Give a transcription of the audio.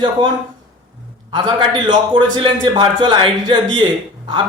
যখন আধার কার্ডটি লক করেছিলেন যে ভার্চুয়াল আইডিটা দিয়ে, আপনি।